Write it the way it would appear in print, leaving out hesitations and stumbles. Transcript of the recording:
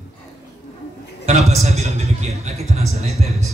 Kenapa saya bilang demikian? Kita nasa tebes.